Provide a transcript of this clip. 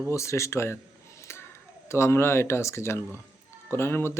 সর্বশ্রেষ্ঠ আয়াত। তো আমরা এটা আজকে জানব। কোরআনের মধ্যে।